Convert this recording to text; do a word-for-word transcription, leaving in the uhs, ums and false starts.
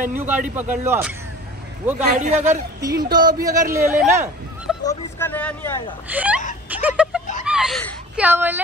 New गाड़ी पकड़ लो आप, वो गाड़ी अगर तीन तो भी अगर ले लेना तो भी इसका नया नहीं आएगा। क्या बोले?